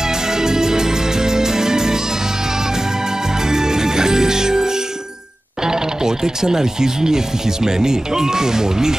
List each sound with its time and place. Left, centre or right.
0.0 s music: centre
3.3 s music: centre
5.6 s speech: centre